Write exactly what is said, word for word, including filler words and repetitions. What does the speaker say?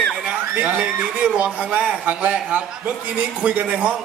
เลยนะนี่เพลงนี้นี่ร้องครั้งแรก ครั้งแรกครับ เมื่อกี้นี้คุยกันในห้อง